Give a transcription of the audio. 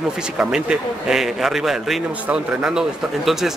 Físicamente, arriba del ring, hemos estado entrenando, entonces.